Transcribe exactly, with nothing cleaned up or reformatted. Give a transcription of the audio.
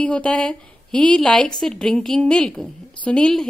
होता है। He likes drinking milk. Sunil.